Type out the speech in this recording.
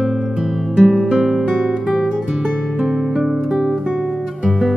(no speech)